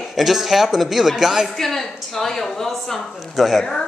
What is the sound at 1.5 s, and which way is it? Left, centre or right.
A woman's voice, centre.